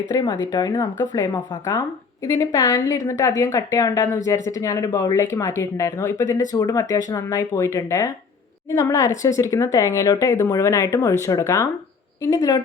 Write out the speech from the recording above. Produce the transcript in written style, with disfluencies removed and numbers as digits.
ഇത്രയും മതി കേട്ടോ. ഇനി നമുക്ക് ഫ്ലെയിം ഓഫ് ആക്കാം. ഇതിന് പാനിലിരുന്നിട്ട് അധികം കട്ടിയാവണ്ടെന്ന് വിചാരിച്ചിട്ട് ഞാനൊരു ബൗളിലേക്ക് മാറ്റിയിട്ടുണ്ടായിരുന്നു. ഇപ്പോൾ ഇതിന്റെ ചൂടും അത്യാവശ്യം നന്നായി പോയിട്ടുണ്ട്. ഇനി നമ്മൾ അരച്ച് വെച്ചിരിക്കുന്ന തേങ്ങയിലോട്ട് ഇത് മുഴുവനായിട്ടും ഒഴിച്ചു കൊടുക്കാം. ഇനി ഇതിലോട്ട്